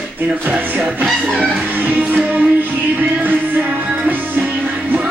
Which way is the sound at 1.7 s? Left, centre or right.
Right.